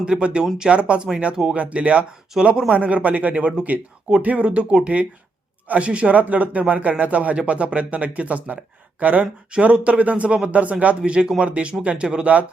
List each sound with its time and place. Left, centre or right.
0.0 s speech: centre